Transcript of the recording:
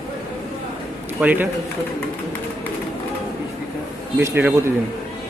কয় litre? 20 litre প্রতিদিন।